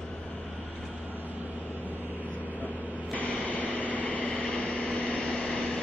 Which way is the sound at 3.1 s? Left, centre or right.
Left.